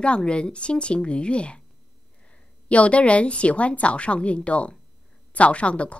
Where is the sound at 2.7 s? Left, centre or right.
Centre.